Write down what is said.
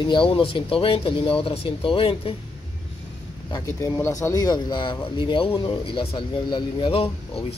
Línea 1 120, línea otra 120. Aquí tenemos la salida de la línea 1 y la salida de la línea 2, o